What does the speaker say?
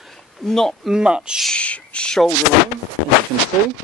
Not much shoulder room, as you can see.